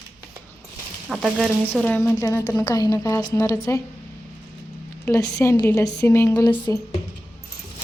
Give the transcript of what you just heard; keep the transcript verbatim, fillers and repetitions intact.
आता गरमी सुरू आहे म्हटल्यानंतर काही ना काय असणारच आहे. लस्सी आणली, लस्सी, मँगो लस्सी.